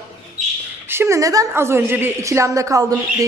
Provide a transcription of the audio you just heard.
Şimdi neden az önce bir ikilemde kaldım?